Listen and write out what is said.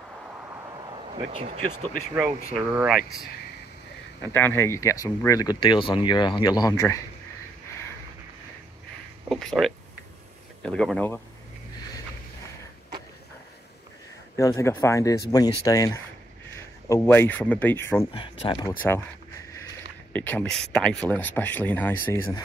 which is just up this road to the right. And down here you get some really good deals on your laundry. Oh, sorry. Nearly got run over. The only thing I find is when you're staying away from a beachfront type hotel, it can be stifling, especially in high season.